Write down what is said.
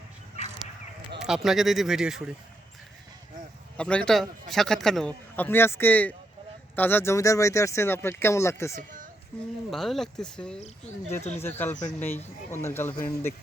আপনাকে দিদি ভিডিও শুনি, আপনাকে একটা সাক্ষাৎকার নেবো। আপনি আজকে তাজা জমিদার বাড়িতে আসছেন, আপনাকে কেমন লাগতেছে? ভালোই লাগতেছে, যেহেতু নিজের গার্লফ্রেন্ড নেই, অন্যের গার্লফ্রেন্ড।